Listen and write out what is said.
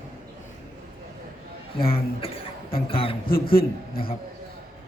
งาน ต่างๆเพิ่มขึ้นนะครับ